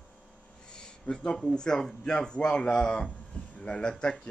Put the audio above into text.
Maintenant, pour vous faire bien voir l'attaque.